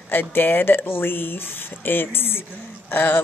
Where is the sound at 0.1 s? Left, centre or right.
Left.